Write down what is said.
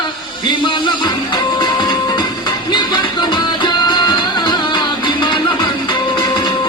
भीमाला मानतो, मी फक्त माझ्या भीमाला मानतो.